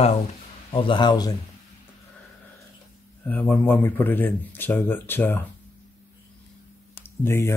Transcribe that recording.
Of the housing when we put it in, so that the